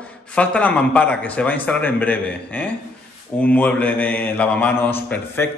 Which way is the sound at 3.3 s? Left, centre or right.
Centre.